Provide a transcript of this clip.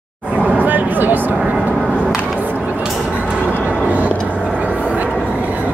So you starved.